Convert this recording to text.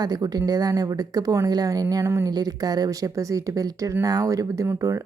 ആദ്യക്കുട്ടീന്റേതാണ്. എവിടേക്ക് പോകണമെങ്കിലും അവൻ തന്നെയാണ് മുന്നിലിരിക്കാറ്. പക്ഷേ ഇപ്പോൾ സീറ്റ് ബെൽറ്റ് ഇടുന്ന ആ ഒരു ബുദ്ധിമുട്ട്.